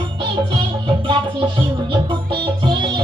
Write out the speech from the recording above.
ফুটেছে, গাছে শিউলি ফুটেছে।